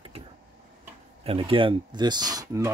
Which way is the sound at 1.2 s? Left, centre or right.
Centre.